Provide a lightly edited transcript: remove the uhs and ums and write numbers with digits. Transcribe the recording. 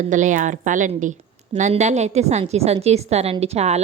250 రూపాయలండి. నంద్యాల అయితే సంచి సంచి ఇస్తారండి. చాలా.